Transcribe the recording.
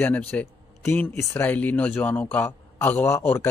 जानिब से 3 इसराइली नौजवानों का अगवा और।